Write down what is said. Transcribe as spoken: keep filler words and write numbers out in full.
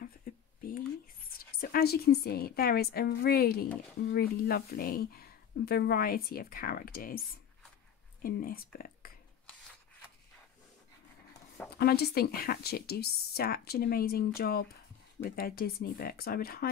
Have a beast. So as you can see, there is a really, really lovely variety of characters in this book. And I just think Hachette do such an amazing job with their Disney books. I would highly